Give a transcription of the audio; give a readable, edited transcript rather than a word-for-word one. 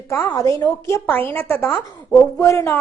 அதை நோக்கிய பயணத்தை தான் ஒவ்வொரு